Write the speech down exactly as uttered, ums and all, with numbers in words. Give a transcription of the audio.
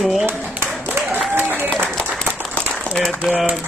And uh,